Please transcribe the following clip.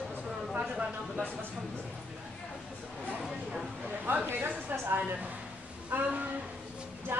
Was von meinem Vater war noch, was kommt? Okay, das ist das eine.